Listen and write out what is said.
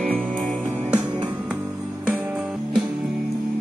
(no speech)